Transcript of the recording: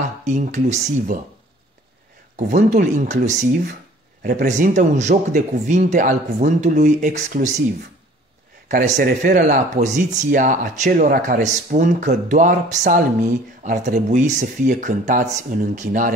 Inclusivă. Cuvântul inclusiv reprezintă un joc de cuvinte al cuvântului exclusiv, care se referă la poziția acelora care spun că doar psalmii ar trebui să fie cântați în închinarea.